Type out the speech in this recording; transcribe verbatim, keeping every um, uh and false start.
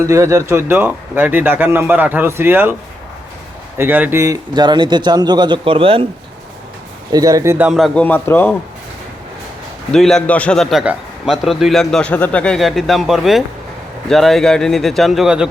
দুই হাজার চোদ্দো গাড়িটি ঢাকার নাম্বার আঠারো সিরিয়াল। এই গাড়িটি যারা নিতে চান যোগাযোগ করবেন। এই গাড়িটির দাম রাখবো মাত্র দুই লাখ দশ হাজার টাকা। মাত্র দুই লাখ দশ হাজার টাকা এই গাড়িটির দাম পড়বে। যারা এই গাড়িটি নিতে চান যোগাযোগ।